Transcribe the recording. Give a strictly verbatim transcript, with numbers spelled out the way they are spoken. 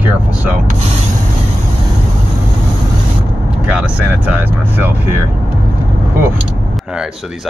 Careful, so gotta sanitize myself here. Whew. All right, so these